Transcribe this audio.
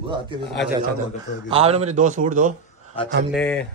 अच्छा, आपने मुझे दो सूट दो। हमने।